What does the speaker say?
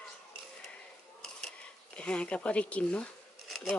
ไปหาก็พอได้กินเนาะ แล้ว